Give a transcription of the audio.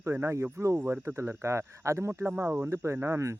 இப்போ என்ன எவ்வளோ வருத்தத்தில் இருக்கா. அது மட்டும் இல்லாமல் அவள் வந்து இப்போ என்ன.